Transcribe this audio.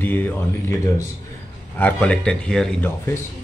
Or leaders are collected here in the office.